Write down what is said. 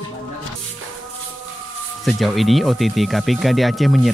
Sejauh ini OTT KPK di Aceh.